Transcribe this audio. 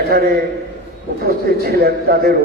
এখানে উপস্থিত ছিলেন তাদের।